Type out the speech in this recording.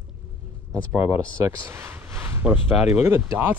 That's probably about a 6. What a fatty. Look at the dots.